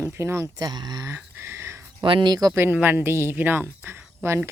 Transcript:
พี่น้องจ๋า วันนี้ก็เป็นวันดีพี่น้อง วัน